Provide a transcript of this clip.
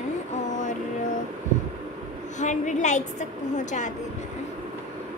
और 100 लाइक्स तक पहुंचा देना है।